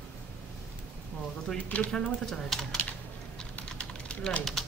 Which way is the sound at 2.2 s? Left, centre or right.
Centre.